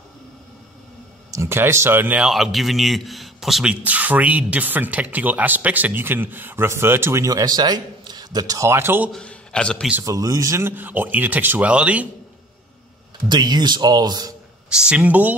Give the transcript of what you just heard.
Okay, so now I've given you possibly three different technical aspects that you can refer to in your essay. The title as a piece of allusion or intertextuality, the use of symbols.